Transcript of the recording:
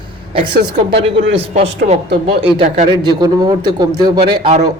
Exchange কোম্পানিগুলোর স্পষ্ট বক্তব্য, এই টাকা রেট যে কোনো মুহূর্তে কমতেও পারে, আরও।